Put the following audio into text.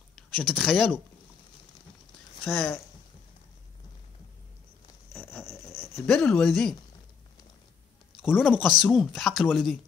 عشان تتخيلوا. ف البر للوالدين، كلنا مقصرون في حق الوالدين.